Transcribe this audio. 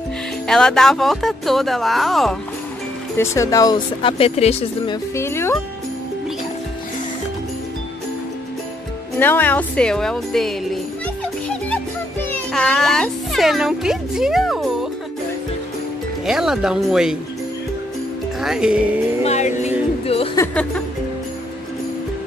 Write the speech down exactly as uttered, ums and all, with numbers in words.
Ela dá a volta toda lá, ó. Deixa eu dar os apetrechos do meu filho. Obrigada. Não é o seu, é o dele. Mas eu queria também. Ah, você não pediu. Ela dá um oi. Aê! Mar lindo.